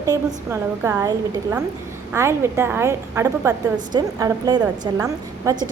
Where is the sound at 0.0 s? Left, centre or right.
Centre.